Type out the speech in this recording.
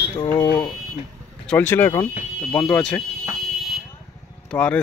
তো চলছিল, এখন তো বন্ধ আছে। তো আর।